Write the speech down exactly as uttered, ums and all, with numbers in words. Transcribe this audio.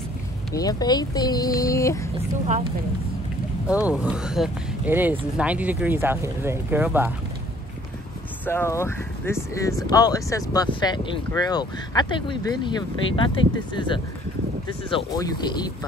Me and Faithy. It's too hot for this. Oh, it is. It's ninety degrees out here today. Girl, bye. So this is, oh, it says buffet and grill. I think we've been here, Faith. I think this is a, this is a all you can eat.